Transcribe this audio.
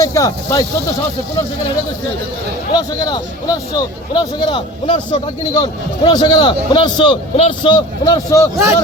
ভাই 1400 আছে, 1500 গেরা হেঁটে করছি, 1500 গেরা, 1500, 1500 গেরা, 1500 টাটকিনি গন, 1500 গেরা, 1500, 1500, 1500।